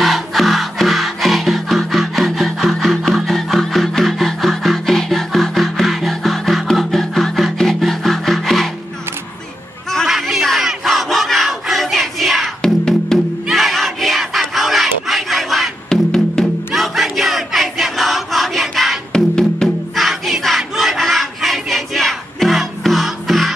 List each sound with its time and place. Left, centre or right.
0.0 s music: centre
10.0 s battle cry: centre
12.6 s music: centre
13.5 s battle cry: centre
16.4 s music: centre
16.7 s choir: centre
19.1 s music: centre
20.0 s battle cry: centre